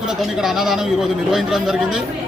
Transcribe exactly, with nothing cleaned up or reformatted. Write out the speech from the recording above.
ఇక్కడ అన్నదానం ఈరోజు నిర్వహించడం జరిగింది.